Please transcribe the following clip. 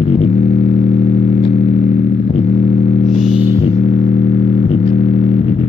(no speech)